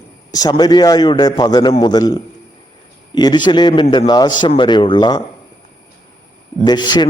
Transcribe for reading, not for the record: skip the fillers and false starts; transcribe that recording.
ശമര്യായുടെ പതനം മുതൽ യെരുശലേമിന്റെ നാശം വരെയുള്ള ദക്ഷിണ.